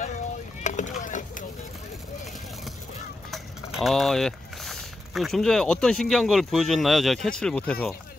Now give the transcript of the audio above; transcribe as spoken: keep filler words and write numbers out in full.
아, 예. 좀 전에 어떤 신기한 걸 보여줬나요? 제가 캐치를 못해서.